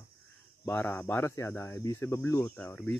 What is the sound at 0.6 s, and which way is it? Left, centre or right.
Speech, left.